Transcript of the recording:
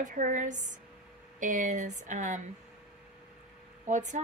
Of hers is, well, it's not.